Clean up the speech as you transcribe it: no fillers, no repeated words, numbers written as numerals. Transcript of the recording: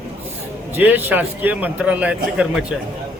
जे शासकीय मंत्रालयातले कर्मचारी.